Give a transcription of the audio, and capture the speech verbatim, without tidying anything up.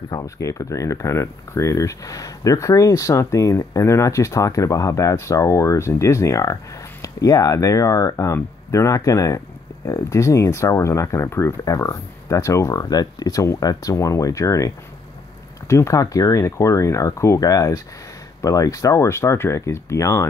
Comicsgate, but they're independent creators. They're creating something, and they're not just talking about how bad Star Wars and Disney are. Yeah, they are. Um, they're not gonna. Uh, Disney and Star Wars are not gonna improve ever. That's over. That it's a that's a one-way journey. Doomcock Gary and the Quartering are cool guys, but like Star Wars, Star Trek is beyond.